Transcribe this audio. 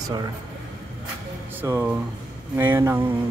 So, ngayon ang